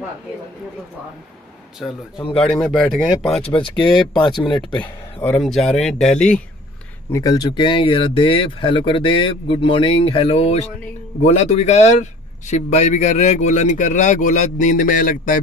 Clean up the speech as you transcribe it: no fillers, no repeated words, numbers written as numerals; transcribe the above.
चलो हम गाड़ी में बैठ गए हैं 5:05 पे और हम जा रहे हैं दिल्ली। निकल चुके हैं। ये रहा देव, हेलो करो देव, good morning, hello. गोला तू भी कर, शिव भाई भी कर रहे हैं, गोला नहीं कर रहा, गोला नींद में लगता है।